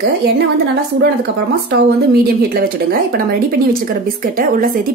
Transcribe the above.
எண்ணெய் வந்து நல்லா சூடானதுக்கு அப்புறமா ஸ்டவ் வந்து மீடியம் ஹீட்ல வச்சிடுங்க. இப்போ நம்ம ரெடி பண்ணி வச்சிருக்கிற பிஸ்கட்டை உள்ள சேர்த்து.